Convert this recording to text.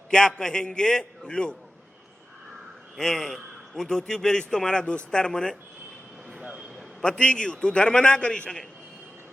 ક્યા કહેંગે લોગ. હે, હું ધોતિયું પહેરીશ તો મારા દોસ્તાર મને, પતી ગયું. તું ધર્મ ના કરી શકે.